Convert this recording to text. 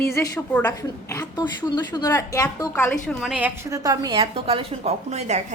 নিজস্ব প্রোডাকশন, এত সুন্দর সুন্দর আর এত কালেকশন, মানে একসাথে তো আমি এত কালেকশন কখনোই দেখাই।